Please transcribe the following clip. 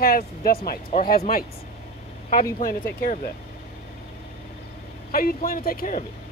Has dust mites or has mites. How do you plan to take care of that? How do you plan to take care of it?